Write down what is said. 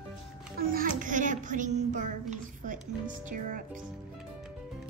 I'm not good at putting Barbie's foot in stirrups.